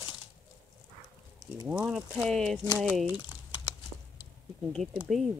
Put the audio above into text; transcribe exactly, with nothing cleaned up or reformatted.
If you want a pass made, you can get the beaver.